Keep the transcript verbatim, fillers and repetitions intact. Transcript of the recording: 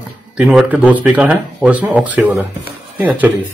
तीन वाट के दो स्पीकर हैं और इसमें ऑक्स केबल है, ठीक है। चलिए।